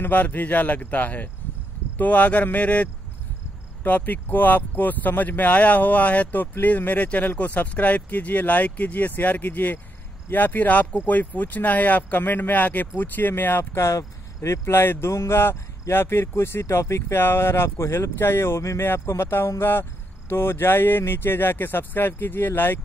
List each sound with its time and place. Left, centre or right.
0.0 s speech: left
13.7 s speech: left